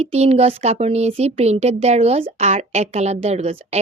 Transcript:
3 গজ কাপড় নিয়েছি, প্রিন্টের 1.5 গজ আর এক কালার 1.5 গজ।